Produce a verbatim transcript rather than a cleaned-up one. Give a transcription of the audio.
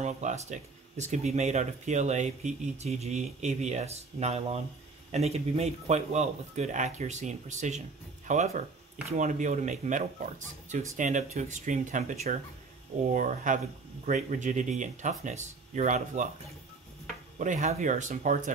Thermoplastic. This could be made out of P L A, P E T G, A B S, nylon, and they could be made quite well with good accuracy and precision. However, if you want to be able to make metal parts to stand up to extreme temperature or have a great rigidity and toughness, you're out of luck. What I have here are some parts that